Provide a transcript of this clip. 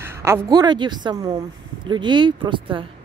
А в городе в самом людей просто.